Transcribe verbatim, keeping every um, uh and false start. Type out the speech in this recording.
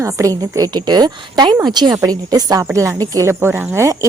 அப்படின்னு கேட்டுட்டு டைம் ஆச்சு அப்படின்னுட்டு சாப்பிடலான்னு கீழே போறாங்க.